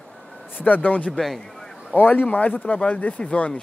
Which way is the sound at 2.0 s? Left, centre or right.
Left.